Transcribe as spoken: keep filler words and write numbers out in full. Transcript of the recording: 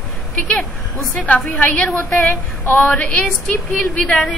ठीक है, उससे काफी हायर होता है। और a steep hill with an।